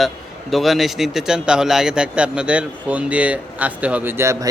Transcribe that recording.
দোকানে এসে নিতে চান তাহলে আগে থাকতে আপনাদের ফোন দিয়ে আসতে হবে। যা ভাই।